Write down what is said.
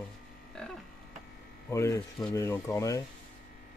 Allez, je me mets dans le cornet.